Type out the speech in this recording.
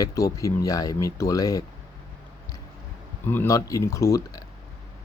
กตัวพิมพ์ใหญ่มีตัวเลข Not include.